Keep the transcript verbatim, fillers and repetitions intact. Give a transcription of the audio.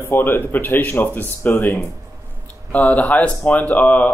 For the interpretation of this building. Uh, the highest point are